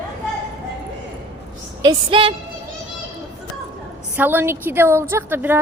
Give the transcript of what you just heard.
Eslem. Salon 2'de olacak da biraz.